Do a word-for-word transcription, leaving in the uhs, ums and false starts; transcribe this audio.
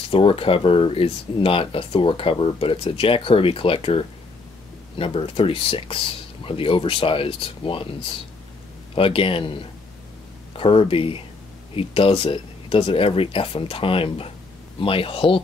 Thor cover is not a Thor cover, but it's a Jack Kirby collector number thirty-six, one of the oversized ones. Again, Kirby, he does it. He does it every effing time. My Hulk.